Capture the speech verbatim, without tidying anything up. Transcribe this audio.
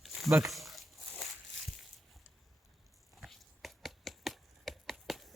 Bakın.